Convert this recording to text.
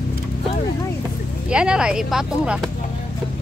Yan na ra, ipatong ra.